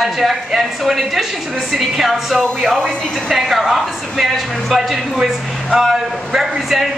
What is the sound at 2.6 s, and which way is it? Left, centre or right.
Speech, centre.